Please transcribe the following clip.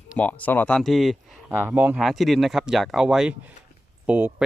เหมาะสำหรับท่านที่ มองหาที่ดินนะครับ อยากเอาไว้ ปลูก